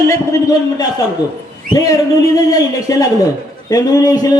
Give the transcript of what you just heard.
फक्त मी 2 मिनिटं सांगतो. हे एरंडोलीचं जे इलेक्शन लागलं, एरंडोली इलेक्शन.